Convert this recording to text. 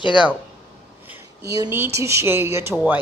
Jago, you need to share your toy.